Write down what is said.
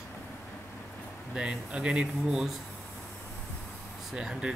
Then again it moves, say 100.